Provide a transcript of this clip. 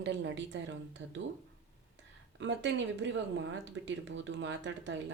ನಡೀತಾ ಇರೋವಂಥದ್ದು. ಮತ್ತು ನೀವಿಬ್ಬರು ಇವಾಗ ಮಾತು ಬಿಟ್ಟಿರ್ಬೋದು, ಮಾತಾಡ್ತಾ ಇಲ್ಲ.